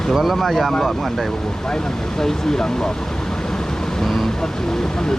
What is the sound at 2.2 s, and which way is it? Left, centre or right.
Speech, centre.